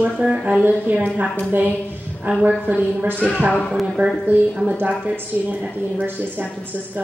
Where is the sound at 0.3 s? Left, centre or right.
Right.